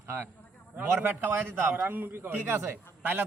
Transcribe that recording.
হ্যাঁ, বরফেট খাওয়াই দিতাম। রান মুরগি খাওয়াই। ঠিক আছে তাইলে।